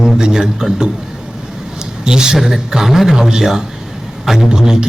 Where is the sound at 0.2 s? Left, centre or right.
Centre.